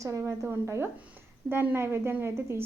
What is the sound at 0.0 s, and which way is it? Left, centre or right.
Speech, right.